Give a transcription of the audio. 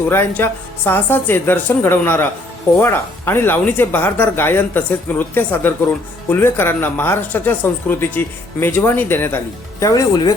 शिवरायांच्या साहसाचे दर्शन घडवणारा पोवाडा आणि लावणीचे बहारदार गायन तसेच नृत्य सादर करून उलवेकरांना महाराष्ट्राच्या संस्कृतीची मेजवानी देण्यात आली. त्यावेळी उलवे.